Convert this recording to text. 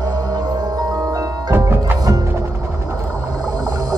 (no speech)